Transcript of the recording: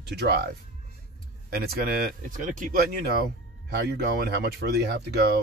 to drive. And it's gonna keep letting you know how you're going, how much further you have to go.